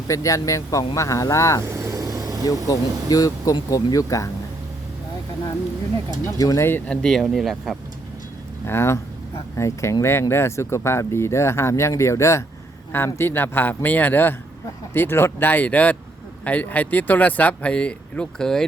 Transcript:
เป็นยันแมงป่องมหาลาภ อยู่กลม อยู่กลมๆ อยู่กลางนะ หลายขนาดอยู่ในกันนำ อยู่ในอันเดียวนี่แหละครับ เอา ให้แข็งแรงเด้อ สุขภาพดีเด้อ ห้ามอย่างเดียวเด้อ ห้ามติดหน้าผากเมียเด้อ ติดรถได้เด้อ ให้ติดโทรศัพท์ให้ลูกเขย